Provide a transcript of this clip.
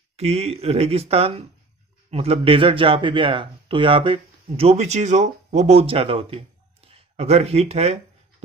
कि रेगिस्तान मतलब डेजर्ट जहाँ पे भी आया तो यहाँ पे जो भी चीज़ हो वो बहुत ज़्यादा होती है। अगर हीट है।